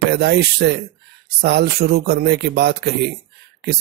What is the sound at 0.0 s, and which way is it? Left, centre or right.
Speech, right.